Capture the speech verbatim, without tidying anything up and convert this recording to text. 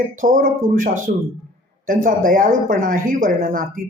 थोर पुरुष असून त्यांचा दयाळूपणाही वर्णनातीत.